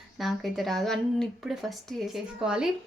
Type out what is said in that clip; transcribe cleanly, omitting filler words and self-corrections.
నాకైతే రాదు. అన్ని ఇప్పుడే ఫస్ట్ చేసుకోవాలి.